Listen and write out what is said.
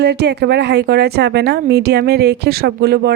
চুলাটি একেবারে হাই করা যাবে না, মিডিয়ামে রেখে সবগুলো বড়া।